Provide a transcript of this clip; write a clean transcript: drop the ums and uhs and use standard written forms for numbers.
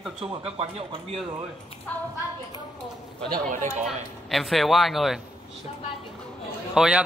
Tập trung ở các quán nhậu, quán bia rồi. Sau 3 tiếng đồng hồ. Quán nhậu ở đây có này. Em phê quá anh ơi. Sau 3 tiếng đồng hồ. Thôi nhá.